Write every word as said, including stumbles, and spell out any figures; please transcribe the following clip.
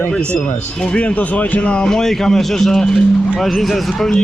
Thank you so much. Mówiłem to, słuchajcie, na mojej kamerze, że moja dzielnica jest zupełnie.